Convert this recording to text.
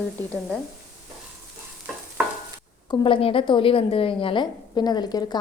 കിട്ടിയിട്ടുണ്ട്. കുമ്പളങ്ങയുടെ തൊലി വെന്ത് കഴിഞ്ഞാൽ പിന്നെ അതിലേക്കൊരു